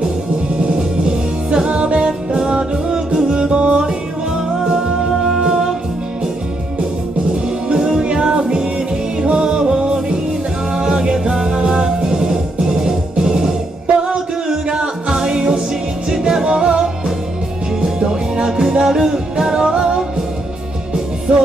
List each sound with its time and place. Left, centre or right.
0.6 s music: right
2.0 s music: right
3.5 s music: right
3.8 s music: right
7.6 s music: right
21.3 s music: right